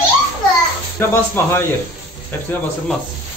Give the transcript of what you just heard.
Hepsine basma, hayır. Hepsine basılmaz.